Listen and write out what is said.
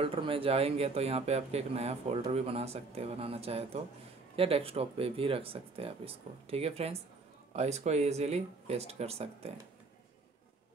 Folder में जाएंगे तो यहाँ पे आपके एक नया फोल्डर भी बना सकते हैं, बनाना चाहे तो, या डेस्कटॉप पे भी रख सकते हैं आप इसको। ठीक है फ्रेंड्स, और इसको इजीली पेस्ट कर सकते हैं।